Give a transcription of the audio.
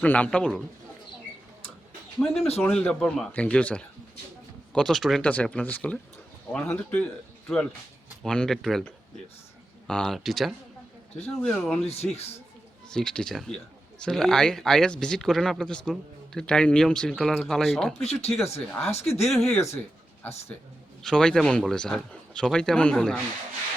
আপনার নামটা বলুন। My name is Anil Debbarma. Thank you, sir. কত স্টুডেন্ট আছে আপনাদের স্কুলে? 112. 112. Yes. R teacher? Teacher, we are only six. Six teacher. Yeah. Sir, IS visit করে না আপনাদের স্কুল? তাই নিয়ম শৃঙ্খলার ভালো এটা? সব কিছু ঠিক আছে, আজকে দেরি হয়ে গেছে আসতে। সবাই তেমন বলে স্যার, সবাই তেমন বলে। না, না।